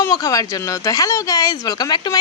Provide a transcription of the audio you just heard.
Momo খাওয়ার জন্য। তো hello guys, welcome back to my